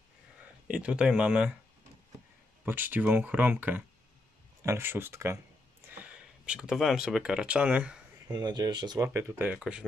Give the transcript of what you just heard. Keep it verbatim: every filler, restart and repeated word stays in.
I tutaj mamy poczciwą chromkę L sześć. Przygotowałem sobie karaczany. Mam nadzieję, że złapię tutaj jakoś w